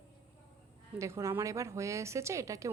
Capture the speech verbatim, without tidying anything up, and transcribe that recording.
দেখুন, আমার এবার হয়ে এসেছে। এটাকে।